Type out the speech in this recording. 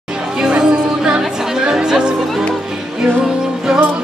You not you.